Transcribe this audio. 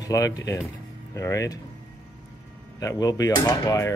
Plugged in. All right. That will be a hot wire.